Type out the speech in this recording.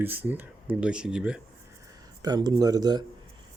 Buradaki gibi. Ben bunları da